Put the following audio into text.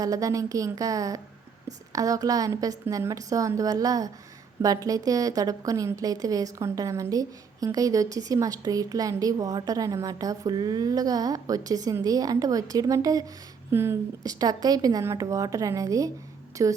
చల్లదనానికి ఇంకా అదొకలా అనిపిస్తుంది అనమాట. సో అందువల్ల బట్టలు అయితే తడుపుకొని ఇంట్లో అయితే వేసుకుంటున్నామండి. ఇంకా ఇది వచ్చేసి మా స్ట్రీట్లో అండి వాటర్ అనమాట ఫుల్గా వచ్చేసింది. అంటే వచ్చేయడం అంటే స్టక్ అయిపోయింది అనమాట వాటర్ అనేది.